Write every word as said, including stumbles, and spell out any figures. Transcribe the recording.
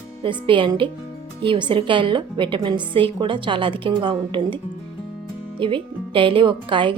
Recipe అండి. ఈ ఉసిరికాయల్లో vitamin C కూడా చాలా అధికంగా ఉంటుంది. ఇవి డైలీ ఒక కాయ.